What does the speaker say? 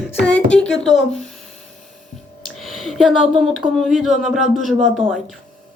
Це не тільки то. Я на одному такому відео набрав дуже багато лайків.